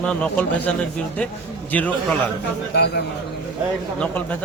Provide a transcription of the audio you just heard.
নকল ভেজালের বিরুদ্ধে zero tolerance. নকল ভেজাল।